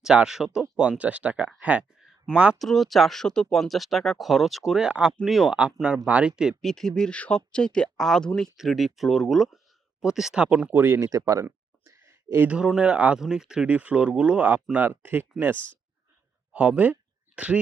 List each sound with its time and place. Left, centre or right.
0.0 s speech: centre
2.6 s speech: centre
4.9 s speech: centre
6.1 s speech: centre
6.6 s speech: centre
10.7 s speech: right
11.1 s speech: right
11.4 s a sound: right
12.5 s speech: centre; by 15.7 s right
16.5 s a sound: centre